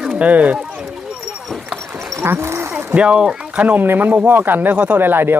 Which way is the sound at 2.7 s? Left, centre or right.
Right.